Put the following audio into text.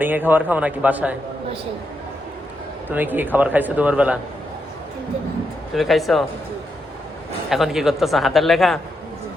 খাবার খাও নাকি বাসায়? বাসায়। তুমি কি খাবার খাইছো দুপুরবেলা? তুমি খাইছো? এখন কি করতেছো? হাতের লেখা?